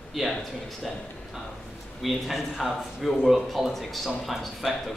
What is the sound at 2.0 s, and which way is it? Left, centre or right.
Speech, centre.